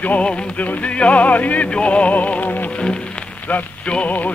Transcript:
Идем, друзья, идем, за все.